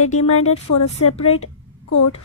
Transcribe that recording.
They demanded for a separate court.